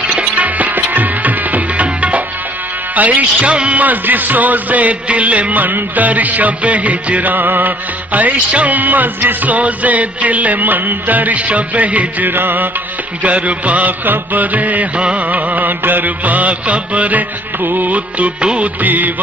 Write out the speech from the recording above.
ای شمع ز سوز دل من در شب ہجراں، ای شمع ز سوز دل من در شب ہجراں، گر باخبرے، ہاں، گر باخبرے بود تو بودی۔